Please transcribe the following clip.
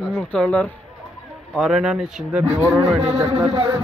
Muhtarlar arenanın içinde bir horon oynayacaklar.